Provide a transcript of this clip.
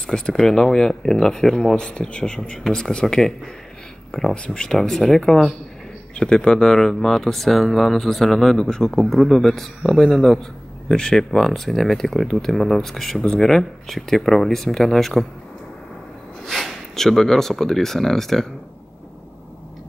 Viskas tikrai nauja, ina firmos, tai čia, žodžiu, viskas ok. Krausim šitą visą reikalą. Čia taip pat dar matosi ant vanosų solenoidų kažkokio brudo, bet labai nedaug. Ir šiaip vanosai nemetė klaidų, tai manau viskas čia bus gerai. Šiek tiek pravalysim ten, aišku. Čia be garso padarysi, ne vis tiek?